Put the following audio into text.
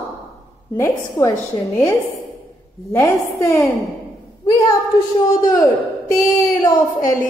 Next question is less than. We have to show the tail of elephant.